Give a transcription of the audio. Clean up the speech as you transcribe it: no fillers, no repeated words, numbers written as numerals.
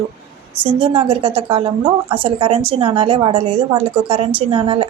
సింధు నాగరికత కాలంలో అసలు కరెన్సీ నాణాలే వాడలేదు. వాళ్ళకు కరెన్సీ నాణాలు.